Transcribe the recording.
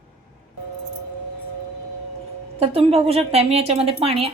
तर तुम्ही बघू शकता, मी याच्यामध्ये पाणी